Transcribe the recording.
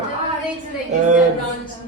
Ee,